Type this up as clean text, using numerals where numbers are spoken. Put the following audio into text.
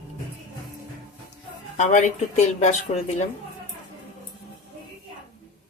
আবার একটু তেল ব্রাশ করে দিলাম।